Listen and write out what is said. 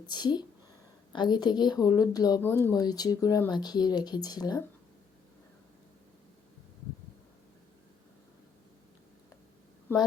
আগে থেকে হলুদ, লবণ, মরিচের গুঁড়া মাখিয়ে রেখেছিলাম।